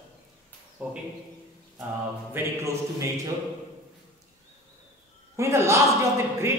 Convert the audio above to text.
Okay, very close to nature. When the last day of the great